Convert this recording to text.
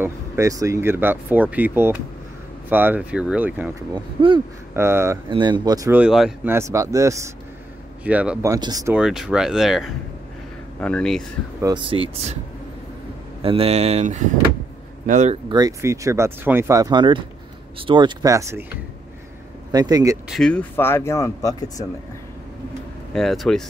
Basically, you can get about 4 people, 5 if you're really comfortable. Woo! And then what's really nice about this is you have a bunch of storage right there underneath both seats. And then another great feature about the 2500, storage capacity. I think they can get 2 5-gallon buckets in there. Yeah, that's what he